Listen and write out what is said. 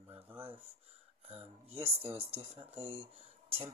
My life. Yes, there was definitely.